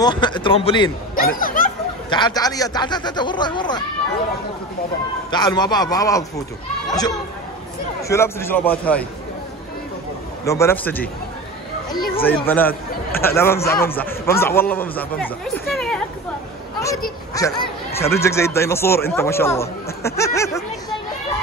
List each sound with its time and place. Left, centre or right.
0.0 s speech: centre
1.1 s a sound: left
2.0 s speech: centre
5.3 s speech: centre
8.1 s speech: centre
10.4 s speech: centre
12.2 s speech: centre
17.3 s speech: centre